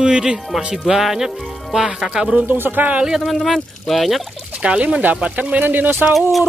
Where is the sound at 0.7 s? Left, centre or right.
Centre.